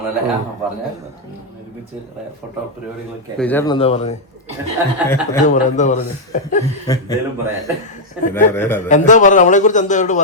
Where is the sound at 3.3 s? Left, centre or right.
Centre.